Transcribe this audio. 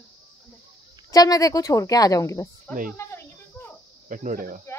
चल मैं तेरे को छोड़ के आ जाऊंगी बस। नहीं, बैठना पड़ेगा।